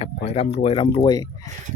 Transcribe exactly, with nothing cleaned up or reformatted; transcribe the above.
ครับขอให้ร่ำรวยร่ำรวย